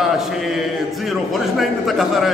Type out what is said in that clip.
Σε τζίρο, χωρίς να είναι τα καθαρά.